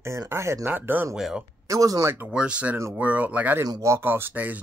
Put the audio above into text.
And I had not done well. It wasn't like the worst set in the world. Like, I didn't walk off stage.